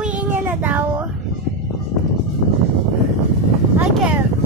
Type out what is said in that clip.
Uwiin niya na daw. Okay.